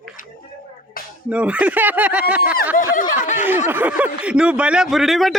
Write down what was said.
నువ్వు భలే బురిడి కొట్టు.